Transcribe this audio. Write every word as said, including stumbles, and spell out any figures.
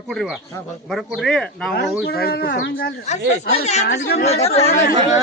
ಕೊಡ್ರಿ, ಬರ್ಕೊಡ್ರಿ, ನಾವು ಹೋಗಿ ಸಾಹೇಬ್ರಿಗೆ ಕೊಡ್ತೇವೆ.